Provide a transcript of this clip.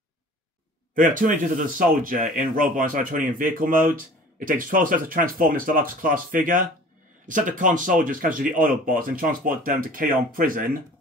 Here we have two images of the soldier in robot and Cybertronian vehicle mode. It takes 12 steps to transform this deluxe class figure. Decepticon soldiers capture the Autobots and transport them to Kaon Prison.